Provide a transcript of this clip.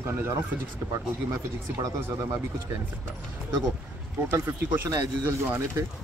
करने जा रहा हूँ फिजिक्स के पार्ट, क्योंकि मैं फिजिक्स ही पढ़ाता हूँ, ज़्यादा मैं अभी कुछ कह नहीं सकता। देखो टोटल 50 क्वेश्चन है एज यूजुअल जो आने थे।